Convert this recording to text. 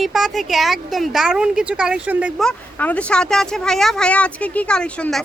নিপা থেকে একদম দারুণ কিছু কালেকশন দেখবো। আমাদের সাথে আছে ভাইয়া। ভাইয়া, আজকে কি কালেকশন?